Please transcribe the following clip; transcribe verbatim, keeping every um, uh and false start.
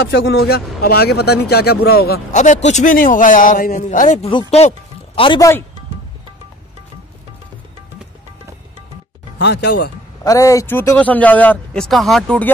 अपशगुन हो गया, अब आगे पता नहीं क्या क्या बुरा होगा। अबे कुछ भी नहीं होगा यार। अरे रुक तो। अरे भाई। हाँ क्या हुआ? अरे इस चूते को समझाओ यार, इसका हाथ टूट गया।